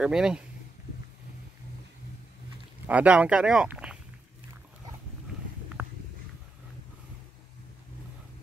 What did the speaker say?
Kami ni. Ada angkat tengok.